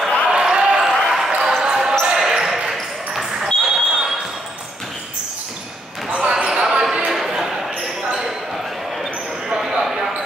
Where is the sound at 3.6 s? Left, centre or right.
Centre.